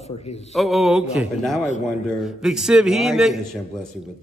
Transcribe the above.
For his. Oh, okay. But now I wonder, why did Hashem bless you with